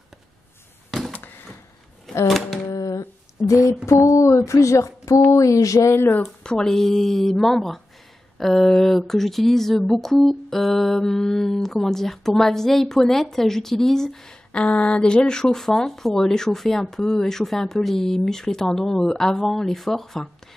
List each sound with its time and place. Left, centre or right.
2.2 s speech: centre
3.4 s a sound: left
3.8 s speech: left
6.2 s speech: centre
14.5 s speech: centre